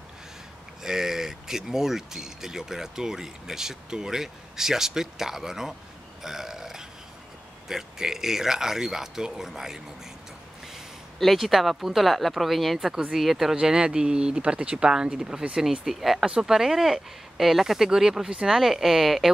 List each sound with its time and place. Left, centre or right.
0.8 s speech: centre
6.2 s burping: centre
7.6 s speech: centre
11.1 s speech: centre
13.6 s speech: centre